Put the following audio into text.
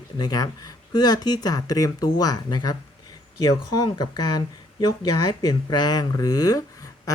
นะครับเพื่อที่จะเตรียมตัวนะครับ เกี่ยวข้องกับการยกย้ายเปลี่ยนแปลงหรือ